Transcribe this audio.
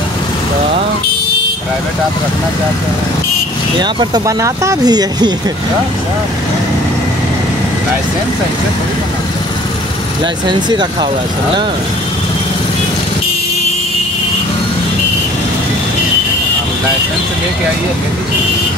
तो प्राइवेट आप रखना चाहते हैं। यहाँ पर तो बनाता भी यही है। लाइसेंस ऐसे थोड़ी बनाता है। लाइसेंस ही रखा हुआ है सब ना। आप लाइसेंस लेके आइए, ले लीजिए।